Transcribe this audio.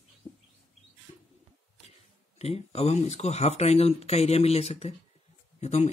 ठीक है, अब हम इसको हाफ ट्राइंगल का एरिया भी ले सकते हैं, या तो हम।